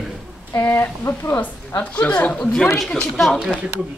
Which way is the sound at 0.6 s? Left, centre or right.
Left.